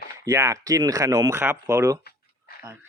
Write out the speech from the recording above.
อยากกินขนมครับ ເວົ້າດູ.